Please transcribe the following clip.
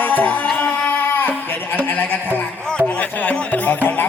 เดี๋ยวอะไรกันข้างหลัง อะไรข้างหลัง คนรับ